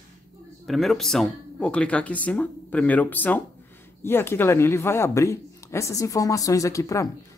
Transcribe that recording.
Primeira opção. Vou clicar aqui em cima, primeira opção. E aqui, galerinha, ele vai abrir essas informações aqui para mim.